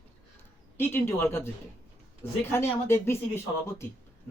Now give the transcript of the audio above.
টি-20 world cup জিতবে, যেখানে আমাদের বিসিবি সভাপতি।